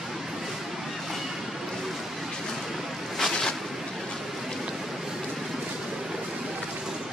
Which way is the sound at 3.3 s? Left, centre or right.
Left.